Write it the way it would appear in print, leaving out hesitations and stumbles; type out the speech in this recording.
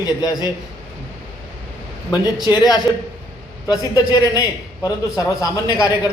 घेतले. असे म्हणजे चेहरे असे प्रसिद्ध चेहरे नाही, परंतु सर्वसामान्य कार्यकर्ते.